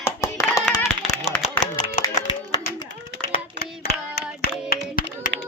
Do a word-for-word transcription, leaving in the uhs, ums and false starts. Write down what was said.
Happy birthday.